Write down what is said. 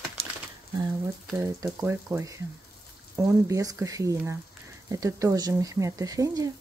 Вот такой кофе. Он без кофеина. Это тоже Мехмет Эфенди.